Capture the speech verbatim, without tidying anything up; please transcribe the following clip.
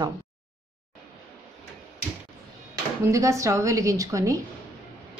ముందుగా స్టవ్ వెలిగించుకొని.